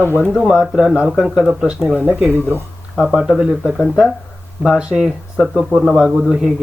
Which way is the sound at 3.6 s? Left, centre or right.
Centre.